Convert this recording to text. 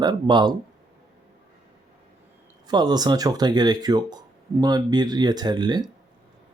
Bal. Fazlasına çok da gerek yok. Buna bir yeterli.